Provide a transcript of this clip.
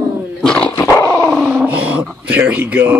There he goes.